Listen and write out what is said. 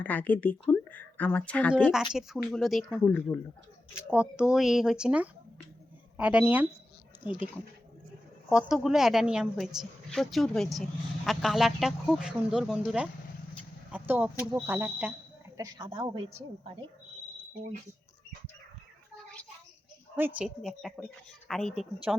আগে দেখুন আমার ছাদে গাছের ফুলগুলো দেখুন, ফুলগুলো কত এ হয়েছে না অ্যাডানিয়াম। এই দেখুন কতগুলো অ্যাডানিয়াম হয়েছে, প্রচুর হয়েছে। আর কালারটা খুব সুন্দর বন্ধুরা, এত অপূর্ব কালারটা। একটা সাদাও হয়েছে ওপারে, ওই হয়েছে দু একটা করে। আর এই দেখুন।